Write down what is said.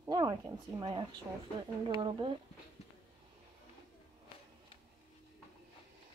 Now I can see my actual foot in a little bit.